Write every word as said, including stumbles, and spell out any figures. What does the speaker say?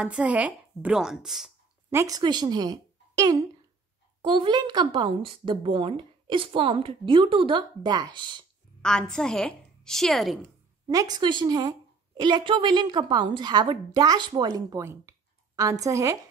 Answer है bronze. Next question है, in covalent compounds the bond is formed due to the dash. Answer है sharing. Next question है, electrovalent compounds have a dash boiling point. Answer है।